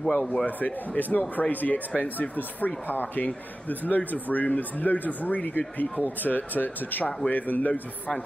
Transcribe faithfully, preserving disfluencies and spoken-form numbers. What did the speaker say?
Well worth it. It's not crazy expensive. There's free parking, there's loads of room, there's loads of really good people to, to, to chat with, and loads of fantastic